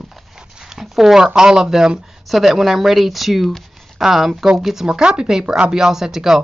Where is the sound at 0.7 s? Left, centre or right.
Centre.